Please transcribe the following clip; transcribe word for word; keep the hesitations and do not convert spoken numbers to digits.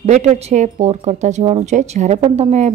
Better છે પોર કરતા જવાનું છે. જ્યારે પણ તમે